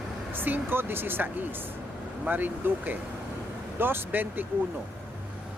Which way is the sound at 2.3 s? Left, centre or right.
Right.